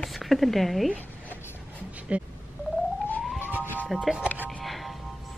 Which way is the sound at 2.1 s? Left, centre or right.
Right.